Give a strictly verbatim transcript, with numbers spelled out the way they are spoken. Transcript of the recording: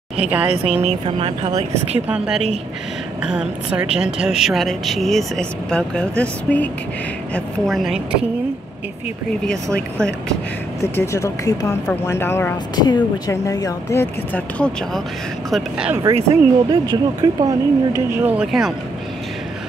Hey guys, Amy from my Publix Coupon Buddy. Um, Sargento shredded cheese is BOGO this week at four nineteen. If you previously clipped the digital coupon for one dollar off two, which I know y'all did because I've told y'all, clip every single digital coupon in your digital account.